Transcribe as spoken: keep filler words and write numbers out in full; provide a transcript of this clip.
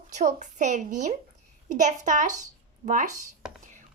Çok sevdiğim bir defter var.